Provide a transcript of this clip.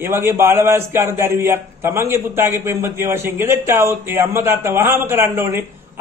ඒ වගේ බාල වයස්කාර දැරිවියක් තමන්ගේ පුතාගේ පෙම්වතිය වශයෙන් ගෙදරට ආවොත් ඒ අම්මා තාත්තා වහාම කරන්න ඕනේ.